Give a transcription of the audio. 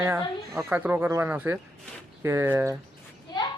અહીંયા અખાતરો કરવાનો છે કે.